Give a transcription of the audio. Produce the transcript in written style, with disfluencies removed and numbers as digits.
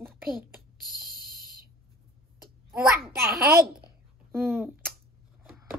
Pig. What the heck?